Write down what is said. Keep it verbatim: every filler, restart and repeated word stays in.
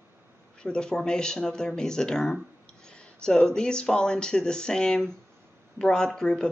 for the formation of their mesoderm. So these fall into the same broad group of